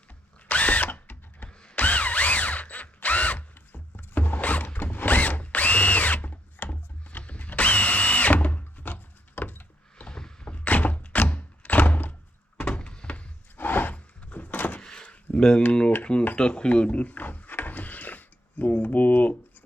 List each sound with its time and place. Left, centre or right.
0.4 s drill: left
10.1 s a sound: centre
10.5 s thunk: left
12.5 s thunk: left
13.6 s a sound: left
13.9 s door: left
14.8 s door: centre
15.4 s speech: centre
16.6 s a sound: left